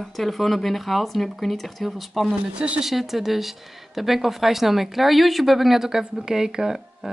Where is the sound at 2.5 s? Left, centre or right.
Right.